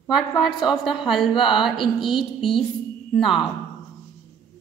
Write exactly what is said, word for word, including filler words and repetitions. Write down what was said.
What parts of the halwa in each piece now?